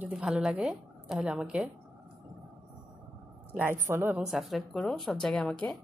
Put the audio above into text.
যদি ভালো লাগে তাহলে আমাকে লাইক, ফলো এবং সাবস্ক্রাইব করো সব জায়গায় আমাকে।